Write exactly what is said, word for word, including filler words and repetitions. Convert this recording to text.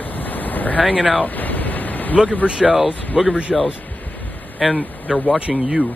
They're hanging out, looking for shells, looking for shells, and they're watching you.